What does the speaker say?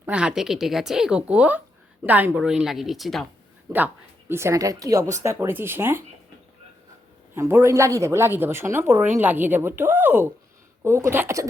আমার হাতে কেটে গেছে কোকো। দাও, আমি বোরোলিন লাগিয়ে দিচ্ছি, দাও দাও। বিছানাটার কী অবস্থা করেছিস? হ্যাঁ হ্যাঁ, বোরোলিন লাগিয়ে দেবো, লাগিয়ে দেবো, শোনো, বোরোলিন লাগিয়ে দেবো তো। ও কোথায়? আচ্ছা।